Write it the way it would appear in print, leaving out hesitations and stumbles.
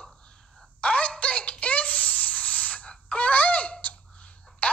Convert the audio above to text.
I think it's great.